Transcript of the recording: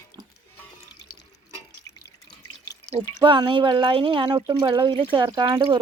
ഉപ്പാണ് ഈ വെള്ളതിന്. ഞാൻ ഒട്ടും വെള്ളം ഇതിൽ ചേർക്കാണ്ട്.